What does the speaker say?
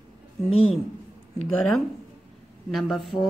Meem, garam. Number 4.